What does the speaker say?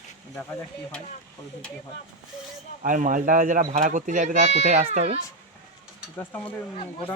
দেখা যাক কী হয়, কতদূর কী হয়। আর মালটা যারা ভাড়া করতে চাইবে তারা কোথায় আসতে হবে? জাস্ট আমাদের গোডাউন।